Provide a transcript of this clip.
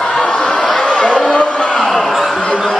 4 miles to your